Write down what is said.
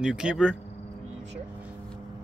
New keeper? Are you sure?